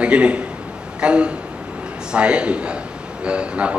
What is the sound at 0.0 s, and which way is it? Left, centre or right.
A man's voice, centre.